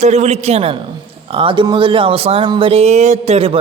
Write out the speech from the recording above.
തെറി വിളിക്കാനാണ്. ആദ്യം മുതൽ അവസാനം വരെ തെറി.